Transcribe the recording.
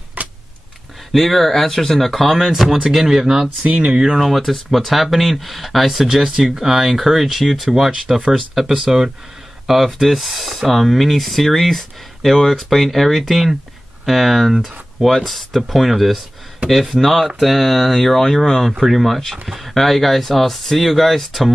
Leave your answers in the comments. Once again, if you have not seen or you don't know what's happening, I encourage you to watch the first episode of this mini series. It will explain everything and what's the point of this. If not, then you're on your own pretty much. Alright, you guys, I'll see you guys tomorrow.